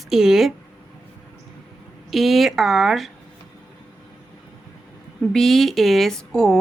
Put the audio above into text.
ARBSO।